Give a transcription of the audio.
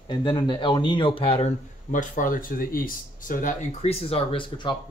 and then in the El Nino pattern much farther to the east. So that increases our risk of tropical